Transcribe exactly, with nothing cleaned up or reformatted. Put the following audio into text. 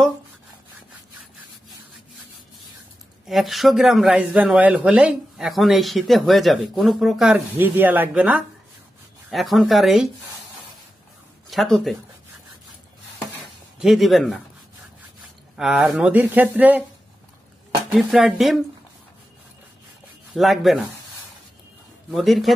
একশো গ্রাম rice bran oil হলেই এখন এই শীতে হয়ে যাবে, কোনো প্রকার ঘি দেওয়া লাগবে না। এখনকার এই ছাতুতে ঘি দিবেন না। আর নদীর ক্ষেত্রে পিঁপড়ার ডিম লাগবে না, নদীর ক্ষেত্রে।